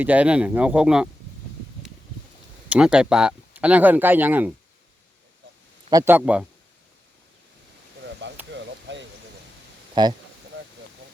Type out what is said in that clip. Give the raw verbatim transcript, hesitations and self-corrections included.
ใจนั่นน่ะเนาะโคกเนาะ มันไก่ป่าอันนั้นเขาเอิ้นไก่หยังนั่น ไก่ตอกบ่ บังเกอร์ลบไพ่ ไผ เกิดของ